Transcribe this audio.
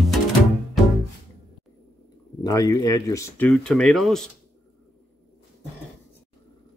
Now you add your stewed tomatoes.